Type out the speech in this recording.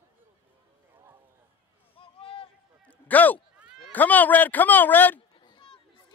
Go. Come on, Red. Come on, Red.